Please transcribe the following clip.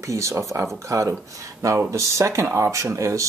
Piece of avocado. Now the second option is